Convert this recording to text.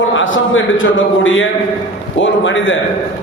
அசம் என்று சொல்லக்கூடிய ஒரு மனிதர்.